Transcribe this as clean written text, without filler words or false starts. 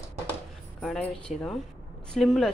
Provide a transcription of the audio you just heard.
கடாய் வச்சு தான் ஸ்லிம்மில்.